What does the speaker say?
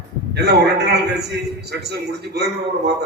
எல்லாம் ஒரு 2 நாள் கழிச்சு சட்டசபை முடிஞ்சு புதன்கிழமை மாத்த.